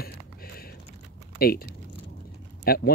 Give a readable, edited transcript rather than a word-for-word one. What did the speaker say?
8. At